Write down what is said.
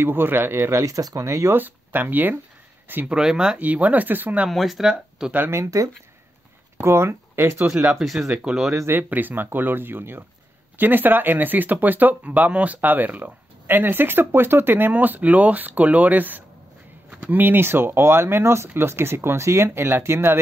Dibujos realistas con ellos también, sin problema. Y bueno, esta es una muestra totalmente con estos lápices de colores de Prismacolor Junior. ¿Quién estará en el sexto puesto? Vamos a verlo. En el sexto puesto tenemos los colores Miniso, o al menos los que se consiguen en la tienda de